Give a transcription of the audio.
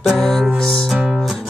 Banks.